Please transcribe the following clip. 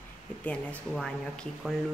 Y tiene su baño aquí con luz.